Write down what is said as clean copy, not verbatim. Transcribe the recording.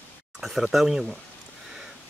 Острота у него.